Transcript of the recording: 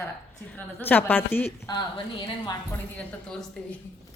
ಚಿತ್ರಾನ್ನದ ಚಪಾತಿ. ಬನ್ನಿ, ಏನೇನು ಮಾಡ್ಕೊಂಡಿದೀವಿ ಅಂತ ತೋರಿಸ್ತೀವಿ.